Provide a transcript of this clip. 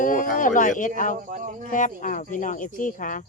ทาง ร้อยเอ็ดเอาแคบเอาพี่น้อง FC ค่ะ